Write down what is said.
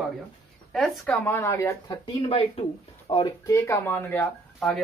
आ गया, S का मान आ गया 13/2 और K का मान आ गया।